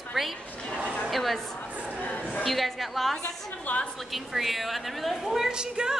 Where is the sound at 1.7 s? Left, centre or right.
Right.